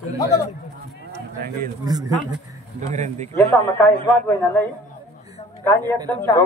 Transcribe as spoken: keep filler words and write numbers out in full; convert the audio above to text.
येता मग काय वाद होईना नाही, काही एकदम.